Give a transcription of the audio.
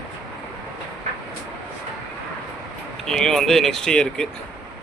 இங்கே வந்து நெக்ஸ்ட் இயருக்கு.